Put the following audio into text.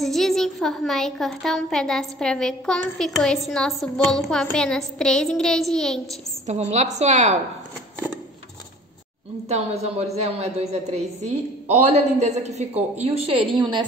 Desenformar e cortar um pedaço para ver como ficou esse nosso bolo com apenas 3 ingredientes. Então vamos lá, pessoal! Então, meus amores, é 1, é 2, é 3 e olha a lindeza que ficou. E o cheirinho, né?